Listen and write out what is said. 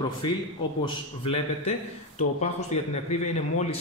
Προφίλ, όπως βλέπετε, το πάχος του για την ακρίβεια είναι μόλις